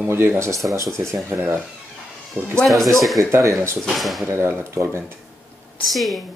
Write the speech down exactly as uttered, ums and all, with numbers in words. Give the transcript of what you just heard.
¿Cómo llegas hasta la Asociación General? Porque estás de Bueno, yo- secretaria en la Asociación General actualmente. Sí.